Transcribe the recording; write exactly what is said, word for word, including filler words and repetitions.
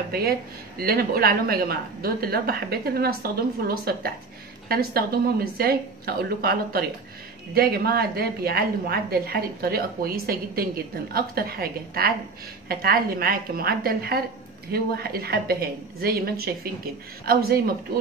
حبايات اللي أنا بقول عليهم يا جماعة، دول الأربع حبايات اللي أنا هستخدمهم في الوصفة بتاعتي. هنستخدمهم إزاي؟ هقول لكم على الطريقة. ده يا جماعة ده بيعلي معدل الحرق بطريقة كويسة جدا جدا. أكتر حاجة هتعلي هتعلي معاكي معدل الحرق هو الحبهان، زي ما أنتم شايفين كده، أو زي ما بتقول.